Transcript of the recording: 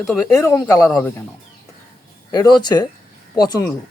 তবে এরকম কালার হবে কেন? এটা হচ্ছে পচন রোগ।